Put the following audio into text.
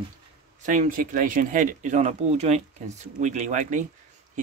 Same articulation, head is on a ball joint, can wiggly waggly.